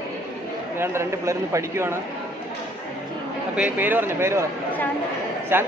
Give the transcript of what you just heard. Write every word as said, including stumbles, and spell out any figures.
രണ്ട് രണ്ട് പിള്ളേരിന്ന് പഠിക്കുവാണ്. ആ, പേ- പേര് പറഞ്ഞു, പേര് പറ. ശാൻ.